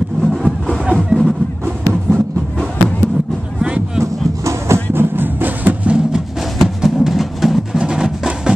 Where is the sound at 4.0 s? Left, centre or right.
Right.